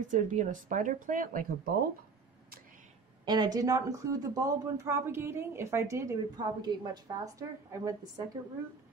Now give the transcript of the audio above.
That would be in a spider plant, like a bulb. And I did not include the bulb when propagating. If I did, it would propagate much faster. I went the second route.